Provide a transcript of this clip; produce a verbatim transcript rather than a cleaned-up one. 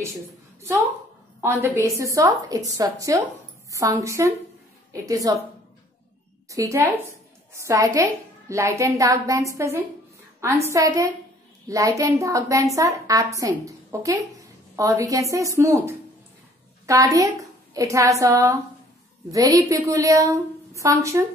Tissues. So, on the basis of its structure, function, it is of three types: striated, light and dark bands present; unstriated, light and dark bands are absent, okay, or we can say smooth. Cardiac, it has a very peculiar function.